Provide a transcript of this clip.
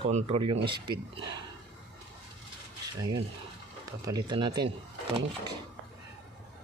Control yung speed. So ayun, papalitan natin. Point.